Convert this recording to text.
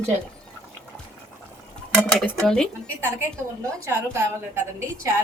మూత పెట్టేసుకోవాలి. మనకి తలకాయ కూరలో చారు కావాలి కదండి. చారు.